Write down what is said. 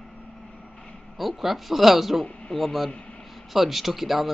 Oh crap, I thought that was the one that I thought I just took it down.